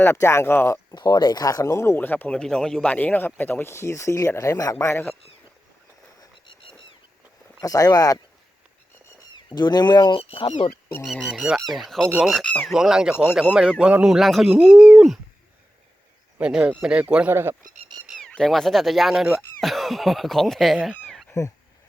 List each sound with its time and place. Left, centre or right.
0.0 s speech: left
0.9 s speech: left
2.0 s speech: left
2.9 s speech: left
3.7 s speech: left
6.4 s a sound: left
7.6 s speech: left
9.3 s speech: left
11.1 s speech: centre
16.4 s speech: centre
17.2 s speech: right
18.3 s speech: centre
20.9 s a sound: centre